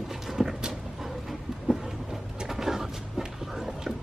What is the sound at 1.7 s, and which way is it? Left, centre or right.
Vehicle, right.